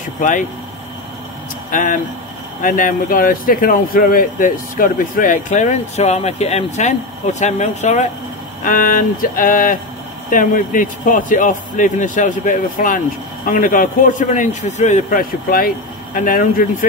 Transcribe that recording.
Plate, and then we've got to stick it on through it that's got to be 3/8 clearance, so I'll make it M10 or 10 mil, sorry, and then we need to part it off, leaving ourselves a bit of a flange. I'm going to go a quarter of an inch for through the pressure plate and then 150